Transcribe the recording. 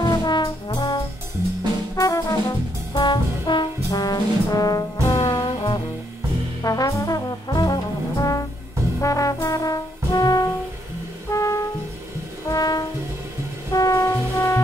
(no speech)